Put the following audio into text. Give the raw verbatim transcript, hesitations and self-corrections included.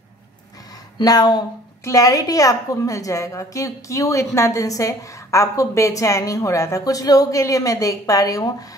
Now clarity आपको मिल जाएगा कि क्यों इतना दिन से आपको बेचैनी हो रहा था। कुछ लोगों के लिए मैं देख पा रही हूँ।